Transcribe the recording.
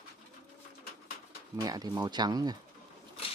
Mẹ thì màu trắng này.